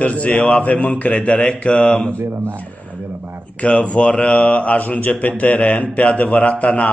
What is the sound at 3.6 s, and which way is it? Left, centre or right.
Speech, left.